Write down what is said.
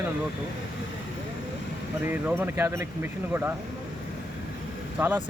లోటు. మరి Roman Catholic machine కూడా చాలా.